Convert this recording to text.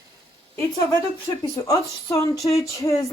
I co według przepisu? Odsączyć.